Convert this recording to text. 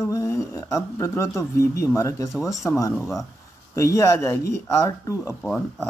हुए हैं अब प्रतिरोध, तो V भी हमारा कैसा हुआ, समान होगा। तो ये आ जाएगी R2 upon।